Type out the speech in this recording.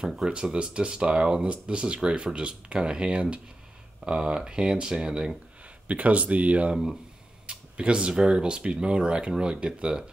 Grits of this Distyle, and this is great for just kind of hand sanding, because it's a variable speed motor. I can really get the